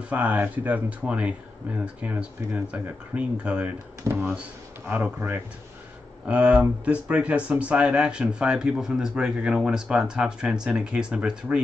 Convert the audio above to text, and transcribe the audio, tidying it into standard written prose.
5, 2020. Man, this camera's picking it's like a cream colored, almost autocorrect. This break has some side action. 5 people from this break are going to win a spot in Topps Transcendent case number 3.